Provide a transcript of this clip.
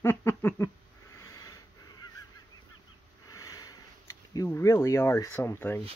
You really are something.